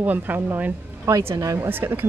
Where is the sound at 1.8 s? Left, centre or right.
Right.